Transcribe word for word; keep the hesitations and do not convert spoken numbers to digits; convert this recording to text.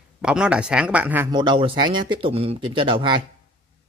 Bóng nó đã sáng các bạn ha, một đầu là sáng nhé. Tiếp tục mình kiểm tra đầu hai.